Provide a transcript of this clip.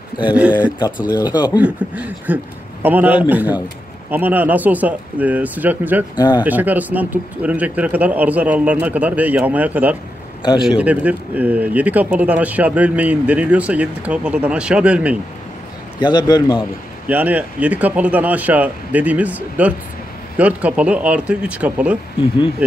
Evet, katılıyorum. Aman ha, Bölmeyin abi. Aman ha, nasıl olsa sıcak mıcak eşek arısından tut örümceklere kadar, arı zararlarına kadar ve yağmaya kadar Her şey gidebilir. 7 kapalıdan aşağı bölmeyin deniliyorsa 7 kapalıdan aşağı bölmeyin. Ya da bölme abi. Yani 7 kapalıdan aşağı dediğimiz 4 kapalı artı 3 kapalı.